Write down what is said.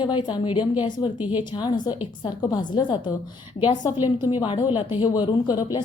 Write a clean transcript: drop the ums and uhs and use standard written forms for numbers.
ठेवायचा. मीडियम गॅसवरती हे छान असं एकसारखं भाजलं जातं. गॅसचा फ्लेम तुम्ही वाढवला तर हे वरून करपल्या.